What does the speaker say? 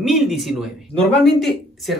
1019. Normalmente se